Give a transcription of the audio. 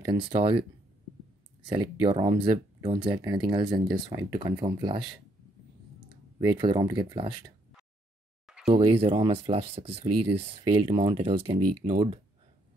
Install, select your ROM zip, don't select anything else, and just swipe to confirm flash. Wait for the ROM to get flashed. So guys, the ROM has flashed successfully. It is failed to mount errors can be ignored.